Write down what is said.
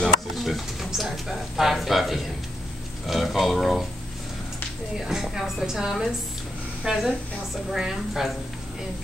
Now 6:50. I'm sorry, 5. 5:50. Call the roll. Okay, Counselor Thomas. Present. Counselor Graham. Present. And